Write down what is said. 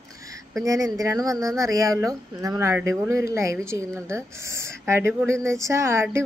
അപ്പം ഞാൻ എന്തിനാണ് വന്നതെന്ന് അറിയാമല്ലോ. നമ്മൾ അടിപൊളി ഒരു ലൈവ് ചെയ്യുന്നുണ്ട്. അടിപൊളി എന്ന് വെച്ചാൽ.